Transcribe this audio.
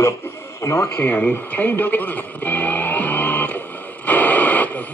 Narcan.